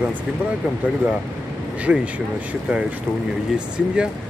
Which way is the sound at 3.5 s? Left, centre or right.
Centre.